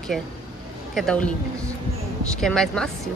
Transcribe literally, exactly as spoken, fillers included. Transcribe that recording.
Que é, que é da Olympikus. Acho que é mais macio.